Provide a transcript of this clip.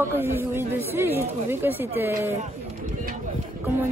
Que j'ai joué dessus, j'ai trouvé que c'était, comment